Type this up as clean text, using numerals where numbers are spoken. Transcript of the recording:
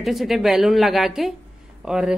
छोटे छोटे बैलून लगा के। और।